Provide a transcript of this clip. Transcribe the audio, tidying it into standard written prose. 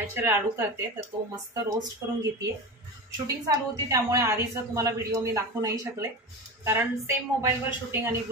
लाडू करते, तर तो मस्त रोस्ट करून घेते. शूटिंग चालू होती, त्यामुळे आधीचा तुम्हाला व्हिडिओ मी दाखवू नाही शकले, कारण सेम मोबाईलवर शूटिंग आणि.